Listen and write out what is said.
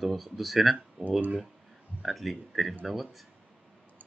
ادوس هنا وأقول له هات لي التاريخ دوت.